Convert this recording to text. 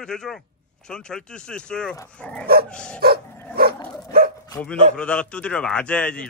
대장, 전 잘 뛸 수 있어요. 보비 너 그러다가 두드려 맞아야지.